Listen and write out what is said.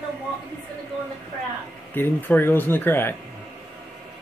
He's gonna go in the crack. Get him before he goes in the crack.